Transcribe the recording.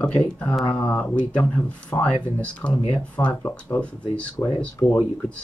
Okay, we don't have a 5 in this column yet. 5 blocks both of these squares, or you could